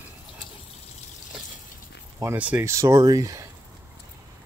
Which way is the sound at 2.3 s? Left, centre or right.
Centre.